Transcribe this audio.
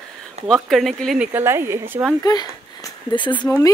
Walk करने के लिए निकल आए। ये है शिवांकर, this is mummy.